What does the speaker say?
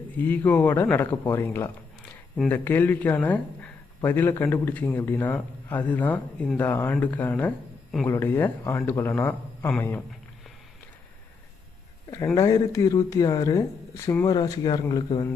ஈகோவோட நடக்க போகிறீங்களா? இந்த கேள்விக்கான பதிலை கண்டுபிடிச்சிங்க அப்படின்னா அதுதான் இந்த ஆண்டுக்கான உங்களுடைய ஆண்டு பலனாக அமையும். 2026 சிம்ம ராசிக்காரங்களுக்கு.